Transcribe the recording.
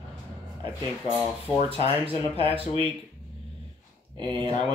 I think 4 times in the past week, and I went.